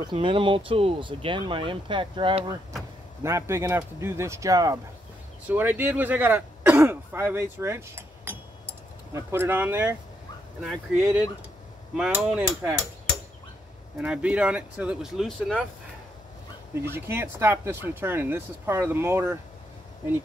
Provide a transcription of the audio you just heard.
With minimal tools. Again, my impact driver not big enough to do this job. So what I did was I got a 5/8 wrench and I put it on there, and I created my own impact, and I beat on it until it was loose enough, because you can't stop this from turning. This is part of the motor, and you